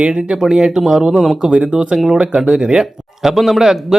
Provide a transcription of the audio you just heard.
ഏഴിന്റെ പണിയായിട്ട് മാറുമെന്ന് നമുക്ക് വരും ദിവസങ്ങളിലൂടെ കണ്ടുതന്നെയറിയാം. അപ്പം നമ്മുടെ അക്ബർ.